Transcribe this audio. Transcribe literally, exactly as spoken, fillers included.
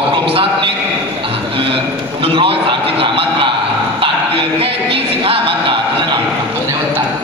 กรมทรัพย์นี่ หนึ่งร้อยสามสิบสามมาตราตัดเหลือแค่ยี่สิบห้ามาตราเท่านั้นเอง แสดงว่าตัด